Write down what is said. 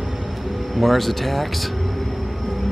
Mars Attacks.